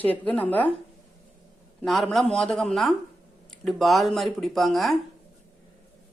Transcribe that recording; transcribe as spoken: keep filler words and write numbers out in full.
ஷேப்புக்கு நம்ம நார்மலாக மோதகம்னா இப்படி பால் மாதிரி பிடிப்பாங்க.